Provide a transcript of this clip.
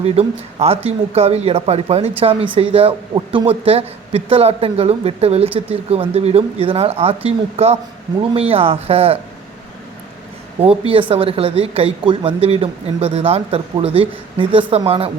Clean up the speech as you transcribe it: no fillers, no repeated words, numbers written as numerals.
விடும். அதிமுகவில் எடப்பாடி பழனிசாமி செய்த ஒட்டுமொத்த பித்தலாட்டங்களும் வெட்ட வெளிச்சத்திற்கு வந்துவிடும். இதனால் அதிமுக முழுமையாக ஓபிஎஸ் அவர்களது கைக்குள் வந்துவிடும் என்பதுதான் தற்பொழுது நிதர்சனமான.